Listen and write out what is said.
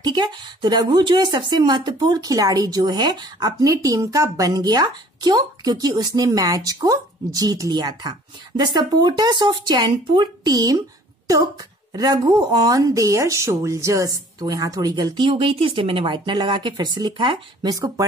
ठीक है, तो रघु जो है सबसे महत्वपूर्ण खिलाड़ी जो है अपनी टीम का बन गया। क्यों? क्योंकि उसने मैच को जीत लिया था। The supporters of Chainpur team took Raghu on their shoulders. तो यहाँ थोड़ी गलती हो गई थी, इसलिए मैंने व्हाइटनर लगा के फिर से लिखा है। मैं इसको पढ़